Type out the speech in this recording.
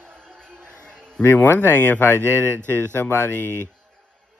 Be one thing if I did it to somebody.